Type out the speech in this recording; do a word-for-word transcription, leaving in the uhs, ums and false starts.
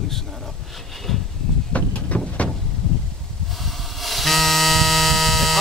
Loosen that up.